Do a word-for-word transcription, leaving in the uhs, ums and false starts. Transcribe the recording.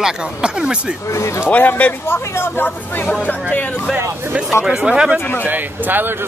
Black on. Let me see. What happened, baby? Walking on down the street with Jay on his back. Wait, what happened? Jay, Tyler just.